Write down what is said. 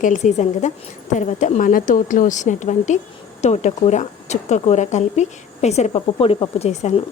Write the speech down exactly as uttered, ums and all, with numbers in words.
Season కదా. తర్వాత మన తోటలో వచ్చినటువంటి తోటకూర, చుక్కకూర కలిపి పెసరపప్పు పొడిపప్పు చేశాను.